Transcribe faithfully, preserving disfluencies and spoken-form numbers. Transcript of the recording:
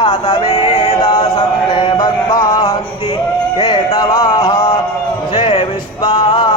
जातवेदासन्ते भगवान्ति केतवाः विश्वा।